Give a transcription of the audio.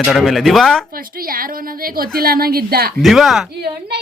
ತೊಡೆ ಮೇಲೆ ದಿವಾ. ಫಸ್ಟ್ ಯಾರು ಅನ್ನೋದೇ ಗೊತ್ತಿಲ್ಲ ಅನ್ನಂಗಿದ್ದ. ದಿವಾ. ಈ ಅಣ್ಣ.